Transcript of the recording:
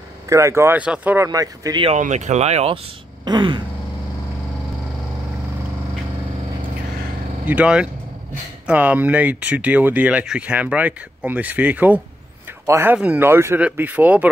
G'day guys, I thought I'd make a video on the Koleos. You don't need to deal with the electric handbrake on this vehicle. I have noted it before, but